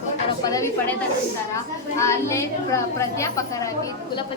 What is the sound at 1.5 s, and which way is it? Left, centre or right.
A woman's voice, centre.